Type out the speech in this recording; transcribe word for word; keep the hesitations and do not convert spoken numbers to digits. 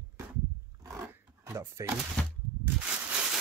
That failed.